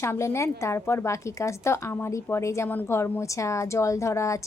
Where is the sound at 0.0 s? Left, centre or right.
Left.